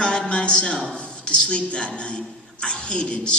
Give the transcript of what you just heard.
Cried myself to sleep that night. I hated.